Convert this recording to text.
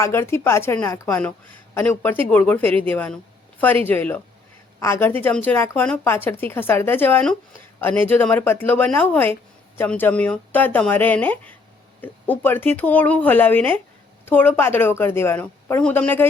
આગળથી પાછળ નાખવાનો અને ઉપરથી ગોળ ગોળ ફેરવી દેવાનું. ફરી જોઈ લો, આગળથી ચમચો નાખવાનો, પાછળથી ખસાડતા જવાનું. અને જો તમારે પતલો બનાવવો હોય ચમચમિયો, તો તમારે એને ઉપરથી થોડું હલાવીને થોડો પાતળો કરી દેવાનો. પણ હું તમને કહી